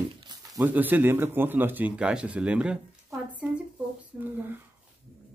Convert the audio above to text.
Você lembra quanto nós tínhamos em caixa? Você lembra? 400 e pouco, se não me engano.